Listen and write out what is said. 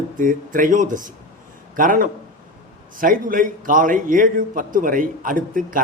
அடுத்து திரையோதசி. கரணம் சைதுலை காலை 7:10 வரை. அடுத்து.